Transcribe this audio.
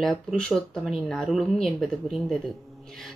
புருஷோத்தமனின் அருளும் என்பது புரிந்தது.